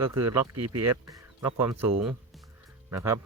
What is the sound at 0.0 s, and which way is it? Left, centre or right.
Speech, centre.